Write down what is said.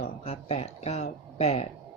2ครับ8 9 8